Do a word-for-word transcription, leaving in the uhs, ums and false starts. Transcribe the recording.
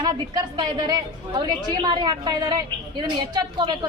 ಧಿಕ್ಕರಿಸ್ತಾ ಇದ್ದಾರೆ, ಅವ್ರಿಗೆ ಚೀಮಾರಿ ಹಾಕ್ತಾ ಇದ್ದಾರೆ. ಇದನ್ನ ಎಚ್ಚೆತ್ಕೋಬೇಕು.